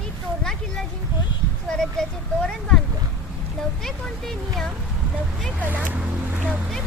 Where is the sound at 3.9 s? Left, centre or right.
Centre.